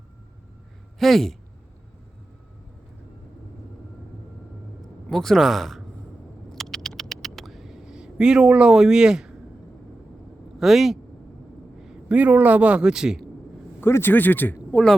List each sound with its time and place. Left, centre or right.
0.9 s speech: centre
5.1 s speech: centre
6.5 s a sound: centre
10.6 s speech: centre
11.8 s a sound: centre
12.1 s a man's voice: centre
13.8 s speech: left